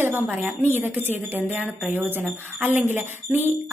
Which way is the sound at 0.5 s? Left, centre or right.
Right.